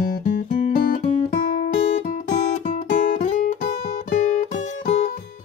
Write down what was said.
(no speech)